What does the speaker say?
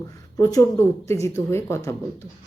প্রচণ্ড উত্তেজিত হয়ে কথা বলতো।